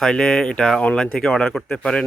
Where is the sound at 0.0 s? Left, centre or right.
Centre.